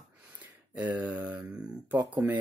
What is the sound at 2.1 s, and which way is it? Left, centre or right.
Speech, right.